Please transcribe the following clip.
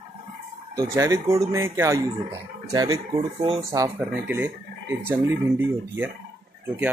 तो जैविक गुड़ में क्या यूज़ होता है? जैविक गुड़ को साफ़ करने के लिए एक जंगली भिंडी होती है जो कि।